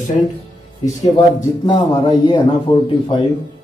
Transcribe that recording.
इसके बाद जितना हमारा ये है ना 45।